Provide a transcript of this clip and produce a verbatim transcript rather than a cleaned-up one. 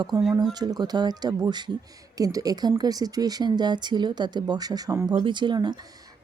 তখন মনে হচ্ছিলো কোথাও একটা বসি, কিন্তু এখানকার সিচুয়েশান যা ছিল তাতে বসা সম্ভবই ছিল না।